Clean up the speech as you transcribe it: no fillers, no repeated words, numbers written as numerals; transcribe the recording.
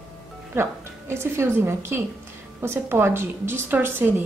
Pronto, esse fiozinho aqui, você pode distorcer